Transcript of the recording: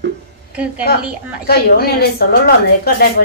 Cứ cái liệm mà. Có yếu này lên số lon này có đây.